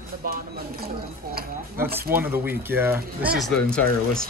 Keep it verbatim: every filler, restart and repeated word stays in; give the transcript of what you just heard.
The bottom of the totem pole, though. That's one of the week, yeah. This is the entire list.